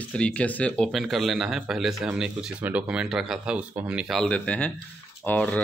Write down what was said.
इस तरीके से ओपन कर लेना है। पहले से हमने कुछ इसमें डॉक्यूमेंट रखा था, उसको हम निकाल देते हैं और।